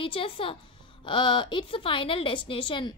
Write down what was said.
Reaches its final destination.